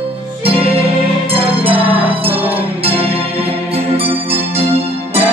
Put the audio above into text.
Și te vrea s-o.